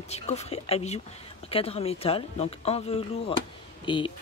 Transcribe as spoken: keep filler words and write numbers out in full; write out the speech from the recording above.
Petit coffret à bijoux en cadre métal, donc en velours et